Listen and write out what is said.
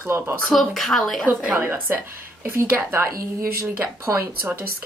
Club or something. Club Cali, Club Cali, that's it. If you get that, you usually get points or discounts.